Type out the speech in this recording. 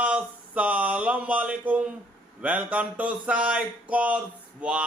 అస్సలం వాలేకుమ్, welcome to Sai cars.